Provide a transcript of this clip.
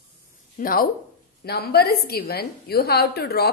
Now number is given, you have to draw